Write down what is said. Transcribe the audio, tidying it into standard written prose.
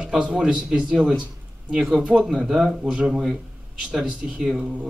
Позволю себе сделать некое вводное, да, уже мы читали стихи.